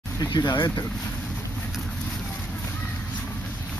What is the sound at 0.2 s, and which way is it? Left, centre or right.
Speech, left.